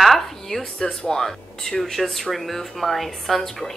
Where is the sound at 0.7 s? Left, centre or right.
Centre.